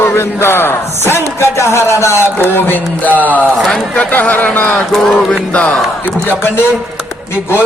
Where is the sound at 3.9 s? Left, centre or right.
Left.